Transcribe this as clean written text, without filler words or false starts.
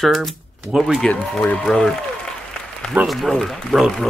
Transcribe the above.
Sherb, what are we getting for you, brother? Brother, brother, brother, brother.